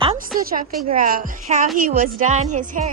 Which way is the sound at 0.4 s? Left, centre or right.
Right.